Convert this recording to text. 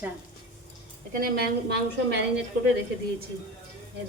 এখানে মাংস ম্যারিনেট করে রেখে দিয়েছি।